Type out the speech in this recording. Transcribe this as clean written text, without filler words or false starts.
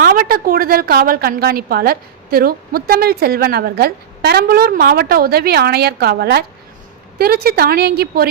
மாவட்ட கூடுதல் காவல் கண்காணிப்பாளர் திரு முத்தமிழ் செல்வன் அவர்கள், பெரம்பலூர் மாவட்ட உதவி ஆணையர் காவலர், திருச்சி தானியங்கி பொறி.